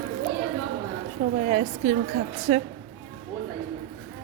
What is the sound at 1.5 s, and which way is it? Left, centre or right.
A woman's voice, right.